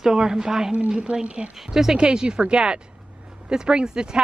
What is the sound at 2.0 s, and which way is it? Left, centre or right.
Speech, right.